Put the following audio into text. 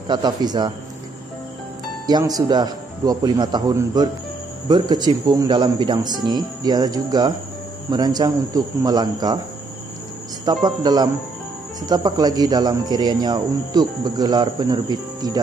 Kata Fiza yang sudah 25 tahun berkecimpung dalam bidang seni, dia juga merancang untuk melangkah setapak lagi dalam kariernya untuk bergelar penerbit.